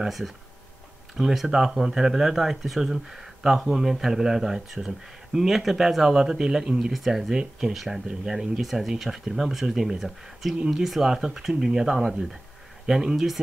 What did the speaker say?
Universitetə daxil olan tələbələrə də aiddir sözüm, daxil olmayan tələbələrə də aiddir sözüm. Ümumiyyətlə, bəzi hallarda deyirlər ingiliscənizi genişləndirin, yəni ingiliscənizi inkişaf etdirin. Mən bu sözü deməyəcəm. Çünki ingilis dili artıq bütün dünyada ana dildir. Yəni ingilis.